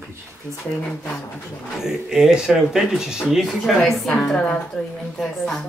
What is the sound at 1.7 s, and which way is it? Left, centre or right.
A man's voice, centre.